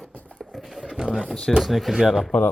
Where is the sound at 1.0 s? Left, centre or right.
Right.